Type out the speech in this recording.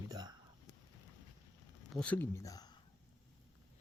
보석입니다.